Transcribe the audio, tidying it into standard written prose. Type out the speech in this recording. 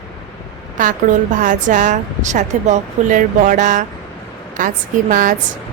কাঁকরোল ভাজা, সাথে বকফুলের বড়া, কাচকি মাছ।